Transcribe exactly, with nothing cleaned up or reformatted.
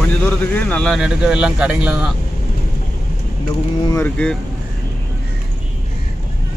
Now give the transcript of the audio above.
கொஞ்சம் தூரத்துக்கு நல்லா நெடுக்க எல்லாம் கடைங்கள தான். இந்த பக்கமும் இருக்குது.